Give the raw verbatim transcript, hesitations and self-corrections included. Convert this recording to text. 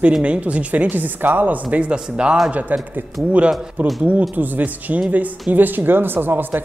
Experimentos em diferentes escalas, desde a cidade até a arquitetura, produtos, vestíveis, investigando essas novas tecnologias.